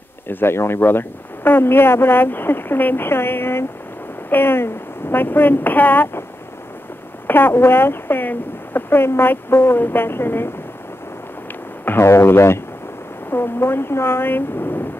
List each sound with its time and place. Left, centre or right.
0.3 s speech: left
7.2 s speech: left
11.8 s speech: left
12.1 s speech: left